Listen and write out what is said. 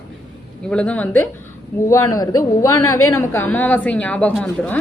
இவ்வளோதான் வந்து உவான்னு வருது. உவானாவே நமக்கு அமாவாசை ஞாபகம் வந்துடும்.